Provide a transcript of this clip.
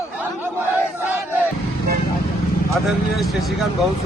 आदरणीय शशिकांत भाऊ.